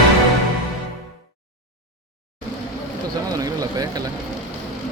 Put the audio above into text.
Tutto sommato non la pecala.